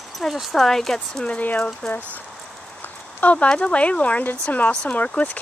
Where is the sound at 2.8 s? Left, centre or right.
Left.